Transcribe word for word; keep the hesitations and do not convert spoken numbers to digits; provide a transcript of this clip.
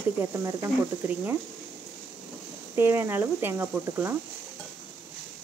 இதுக்கு ஏற்ற மாதிரி தான் போட்டுக்கிறீங்க. தேவையான அளவு தேங்காய் போட்டுக்கலாம்.